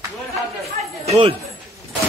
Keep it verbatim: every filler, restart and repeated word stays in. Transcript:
خذ.